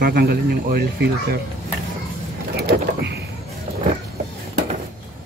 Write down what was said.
Tatanggalin yung oil filter.